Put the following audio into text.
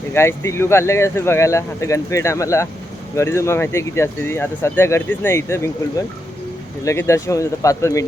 गाईस, ती लुक आलं काय असं बघायला. आता गणपती टायमाला गर्दी तुम्हाला माहिती आहे किती असते ती. आता सध्या गर्दीच नाही इथं बिलकुल पण. लगेच दर्शन होऊन जातं 5-5 मिनिट.